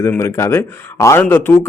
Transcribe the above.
எதுவும் இருக்காது. ஆழ்ந்த தூக்க.